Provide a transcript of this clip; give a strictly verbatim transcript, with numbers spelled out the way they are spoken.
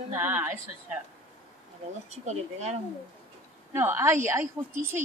No, eso ya. A los dos chicos le pegaron. No, hay, hay justicia.